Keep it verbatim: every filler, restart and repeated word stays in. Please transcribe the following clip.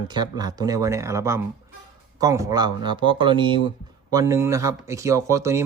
แคปรหัสตัวนี้ไว้ในอัลบั้ม กล้องของเรานะครับ เพราะกรณีวันหนึ่งนะครับไอ คิว อาร์ code ตัวนี้